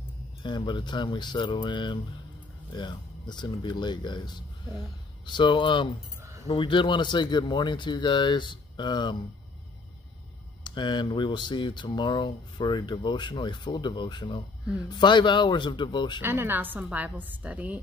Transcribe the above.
And by the time we settle in, yeah, it's going to be late, guys. Yeah. So, but we did want to say good morning to you guys. And we will see you tomorrow for a devotional, a full devotional. 5 hours of devotional. And an awesome Bible study.